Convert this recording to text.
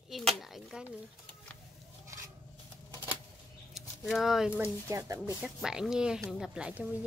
In lại cái nữa. Rồi mình chào tạm biệt các bạn nha, hẹn gặp lại trong video.